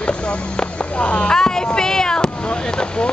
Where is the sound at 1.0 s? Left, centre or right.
Left.